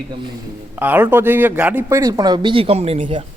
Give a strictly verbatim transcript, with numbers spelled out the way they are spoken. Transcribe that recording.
આ અલ્ટો જેવી એક ગાડી પડી, પણ હવે બીજી કંપનીની છે.